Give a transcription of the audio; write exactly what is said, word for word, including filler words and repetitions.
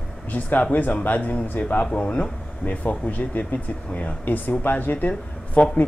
Jiska prezan m pa di misye pa pran w non, men fòk ou jete pitit mwen an. E si ou pa jete l, fòk li.